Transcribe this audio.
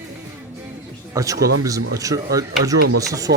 Açık olan bizim. Acı olmasın, soğan.